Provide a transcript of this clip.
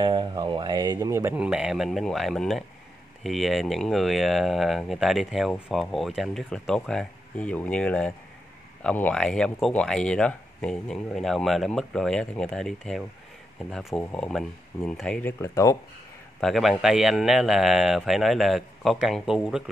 Họ ngoại giống như bên mẹ mình, bên ngoại mình á, thì những người người ta đi theo phò hộ cho anh rất là tốt ha. Ví dụ như là ông ngoại hay ông cố ngoại gì đó, thì những người nào mà đã mất rồi á, thì người ta đi theo, người ta phù hộ mình, nhìn thấy rất là tốt. Và cái bàn tay anh á là phải nói là có căn tu rất là.